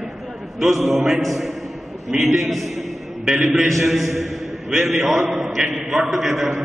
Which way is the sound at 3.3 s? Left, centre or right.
Centre.